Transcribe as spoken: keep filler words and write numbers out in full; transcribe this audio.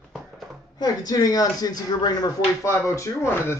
All right, continuing on, C N C Group Break number forty-five oh two, one of the